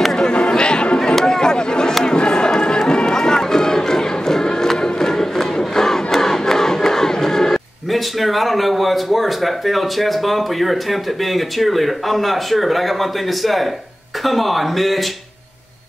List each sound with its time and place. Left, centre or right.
0.2 s a sound: centre
2.0 s run: centre
7.9 s speech: centre